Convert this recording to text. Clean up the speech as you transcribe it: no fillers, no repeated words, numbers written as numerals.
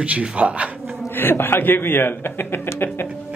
Jiifaa. Waxaa kee ku yaala?